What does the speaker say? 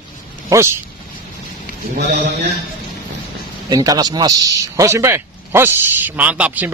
Hos. Belum ada orangnya. Inkanas emas. Hos Simpe. Hos, mantap Simpe.